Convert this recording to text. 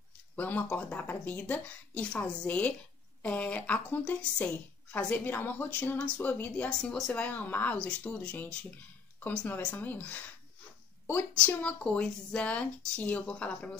Vamos acordar para a vida e fazer acontecer. Fazer virar uma rotina na sua vida e assim você vai amar os estudos, gente, como se não houvesse amanhã. Última coisa que eu vou falar pra